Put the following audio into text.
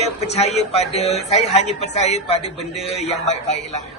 Saya hanya percaya pada benda yang baik-baik lah.